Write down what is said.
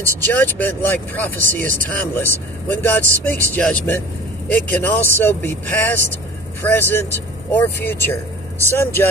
Judgment, like prophecy, is timeless. When God speaks judgment, it can also be past, present, or future. Some